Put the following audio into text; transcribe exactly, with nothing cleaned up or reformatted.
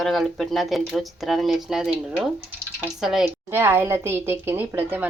కలిపి పెట్టినా తింటారు, చిత్రాన్నం చేసినా తింటారు. అసలు అంటే ఆయిల్ అయితే హీట్ ఎక్కింది. ఇప్పుడైతే మనం.